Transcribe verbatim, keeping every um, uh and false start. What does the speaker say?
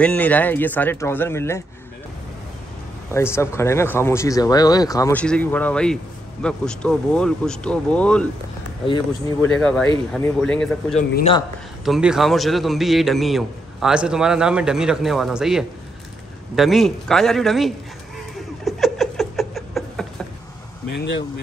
मिल नहीं रहा है, ये सारे ट्राउज़र मिल रहे हैं भाई। सब खड़े में खामोशी से। भाई ओए खामोशी से क्यों खड़ा भाई? भाई कुछ तो बोल, कुछ तो बोल। भाई ये कुछ नहीं बोलेगा भाई, हम ही बोलेंगे सब कुछ। और मीना तुम भी खामोश हो, तुम भी यही डमी हो। आज से तुम्हारा नाम मैं डमी रखने वाला हूँ, सही है? डमी कहाँ जा रही हो डमी? महंगे।